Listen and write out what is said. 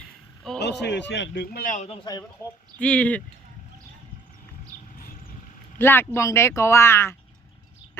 โอ้ เราซื้อเชือกดึงมาแล้วต้องใส่มันครบ ดี ลากบองได้ก็ว่า